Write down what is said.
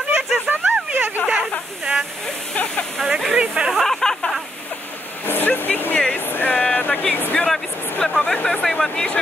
Jedzie za nami ewidentnie. Ale creeper, chodź. Z wszystkich miejsc takich zbiorowisk sklepowych to jest najładniejsze.